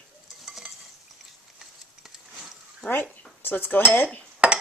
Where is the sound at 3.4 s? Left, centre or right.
Left.